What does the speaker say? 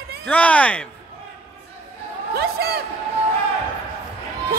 Drive. Push him.